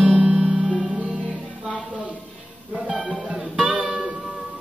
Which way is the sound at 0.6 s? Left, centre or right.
Centre.